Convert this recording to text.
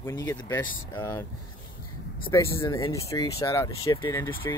When you get the best spacers in the industry, shout out to Shifted Industries.